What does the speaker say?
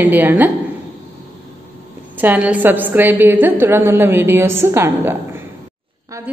വേണ്ടിയാണ്. Channel subscribe ചെയ്ത് തുടർന്നുള്ള വീഡിയോസ് കാണുക.